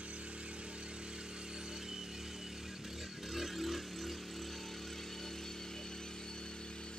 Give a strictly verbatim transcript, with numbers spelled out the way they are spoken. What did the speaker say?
(no speech)